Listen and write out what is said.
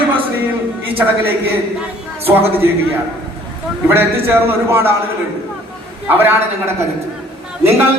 മാഷിനെയും ഈ ചടങ്ങിലേക്ക് സ്വാഗതം ചെയ്യുകയാണ്. ഇവിടെ എത്തിച്ചേർന്ന ഒരുപാട് ആളുകളുണ്ട്. അവരാണ് നിങ്ങളുടെ കരുത്ത്. നിങ്ങൾ.